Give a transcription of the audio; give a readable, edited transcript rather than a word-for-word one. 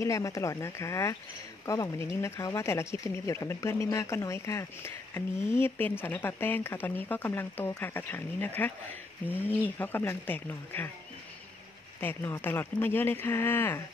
แลมาตลอดนะคะ ก็หวังเป็นอย่างยิ่งนะคะ ว่าแต่ละคลิปจะมีประโยชน์กับเพื่อนๆไม่มากก็น้อยค่ะ อันนี้เป็นสาวน้อยปะแป้งค่ะ ตอนนี้ก็กำลังโตค่ะกระถางนี้นะคะ นี่เขากำลังแตกหน่อค่ะ แตกหน่อตลอดขึ้นมาเยอะเลยค่ะ